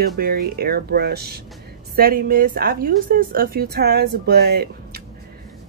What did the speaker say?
Tilbury Airbrush Setting Mist. I've used this a few times, but